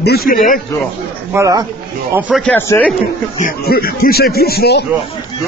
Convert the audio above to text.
Bousculer. Voilà. On fricasser. Pousser plus fort.